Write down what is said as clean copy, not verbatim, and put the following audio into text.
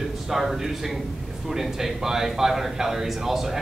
Start reducing food intake by 500 calories and also.